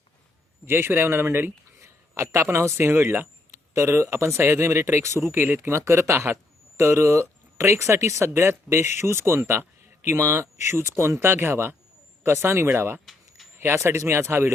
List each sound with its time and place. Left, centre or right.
0.6 s speech: right
1.8 s speech: right
13.1 s a sound: centre
13.6 s speech: right